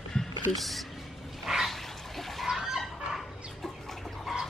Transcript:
Peace.